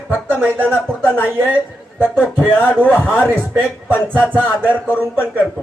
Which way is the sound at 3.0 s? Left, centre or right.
Centre.